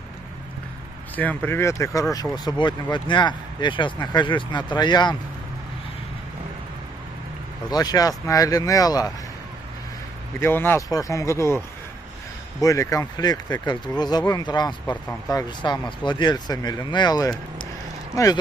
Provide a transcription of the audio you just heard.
Всем привет и хорошего субботнего дня. Я сейчас нахожусь на Троян. Злосчастная Линелла, где у нас в прошлом году были конфликты как с грузовым транспортом, так же самое с владельцами Линеллы, ну и с